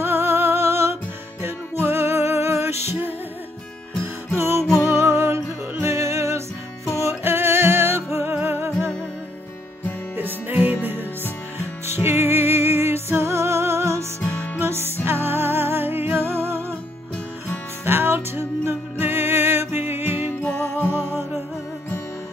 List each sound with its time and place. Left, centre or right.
0.0 s music: right
4.8 s music: right
10.5 s music: right
15.0 s music: right
17.8 s music: right
20.4 s music: centre
20.8 s music: right